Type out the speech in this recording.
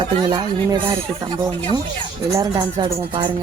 பார்த்தீங்களா, இனிமே தான் இருக்குது சம்பவமே. எல்லாரும் டான்ஸ் ஆடுவோம் பாருங்கள்.